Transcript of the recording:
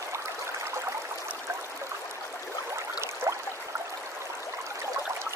(no speech)